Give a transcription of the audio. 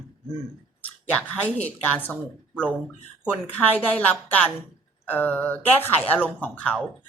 อยากให้เหตุการณ์สงบลง คนไข้ได้รับการแก้ไขอารมณ์ของเขา